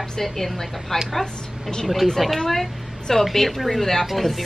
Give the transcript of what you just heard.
It in like a pie crust, and she bakes it that way. So a baked brie with apples would be